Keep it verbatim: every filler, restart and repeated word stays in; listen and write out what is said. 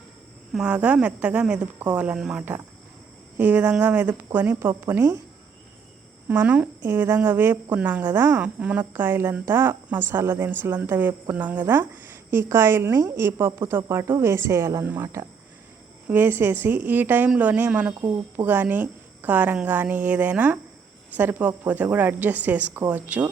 బాగా మెత్తగా మెదుపుకోవాలన్నమాట. ఈ విధంగా మెదుపుకొని పప్పుని మనం ఈ విధంగా వేపుకున్నాం కదా, మునక్కాయలంతా మసాలా దినుసులంతా వేపుకున్నాం కదా, ఈ కాయల్ని ఈ పప్పుతో పాటు వేసేయాలన్నమాట. వేసేసి ఈ టైంలోనే మనకు ఉప్పు కానీ కారం కానీ ఏదైనా సరిపోకపోతే కూడా అడ్జస్ట్ చేసుకోవచ్చు.